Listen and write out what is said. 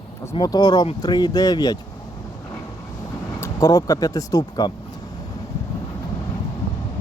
З мотором 3.9. Коробка п'ятиступка.